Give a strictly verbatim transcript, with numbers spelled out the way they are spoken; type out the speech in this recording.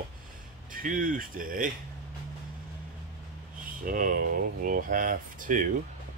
Tuesday. So we'll have to.